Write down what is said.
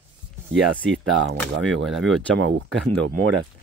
Y así estábamos, amigos, con el amigo Chama buscando moras.